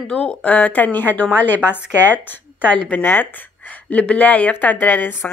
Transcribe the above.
عنده تاني هادوما les baskets تاع البنات، البلايغ تاع الدراري الصغار.